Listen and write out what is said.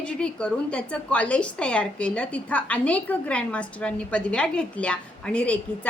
PhD करून त्याचं college तयार केलं. तिथं अनेक ग्रँडमास्टरांनी पदव्या घेतल्या आणि रेकीचा.